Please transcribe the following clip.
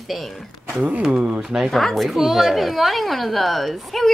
Thing. Ooh, so now you can That's cool. I've been wanting one of those. Hey, we